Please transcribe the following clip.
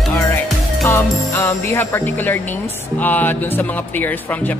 Alright. Do you have particular names dun sa mga players from Japan?